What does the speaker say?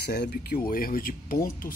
Percebe que o erro é de ponto.